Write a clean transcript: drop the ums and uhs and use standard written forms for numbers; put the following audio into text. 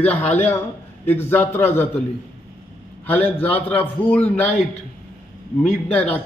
कित्याक हाल्यां एक जात्रा जातली. हाल्यां जात्रा फूल night, mid night.